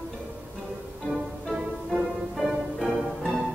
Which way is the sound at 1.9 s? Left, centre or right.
Centre.